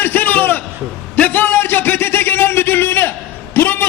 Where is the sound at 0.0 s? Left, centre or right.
Left.